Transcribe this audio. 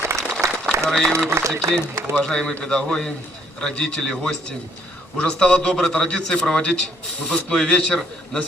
Дорогие выпускники, уважаемые педагоги, родители, гости. Уже стало доброй традицией проводить выпускной вечер на